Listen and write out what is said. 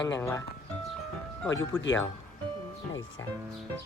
หยังวะ เว้าอยู่ผู้เดียว ไร้สาระ